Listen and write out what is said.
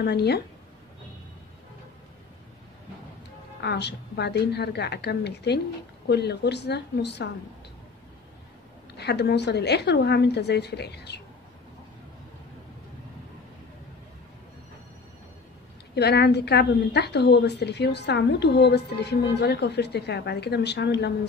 8 10. وبعدين هرجع أكمل تاني كل غرزة نص عمود لحد ما أوصل للآخر، وهعمل تزايد في الآخر. يبقى أنا عندي كعب من تحت هو بس اللي فيه نص عمود، وهو بس اللي فيه منزلقة وفيه ارتفاع. بعد كده مش هعمل لا.